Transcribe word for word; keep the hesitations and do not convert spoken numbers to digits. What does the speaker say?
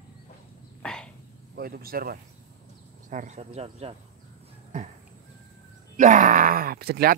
Eh. Oh, itu besar, Mas. Besar. Besar, besar, besar. Lah, bisa dilihat.